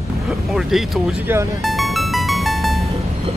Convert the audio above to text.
오늘 데이트 오지게 하네.